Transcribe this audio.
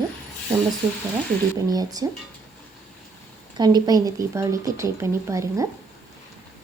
ரொம்ப சூப்பராக ரெடி பண்ணியாச்சு. கண்டிப்பாக இந்த தீபாவளிக்கு ட்ரை பண்ணி பாருங்கள்.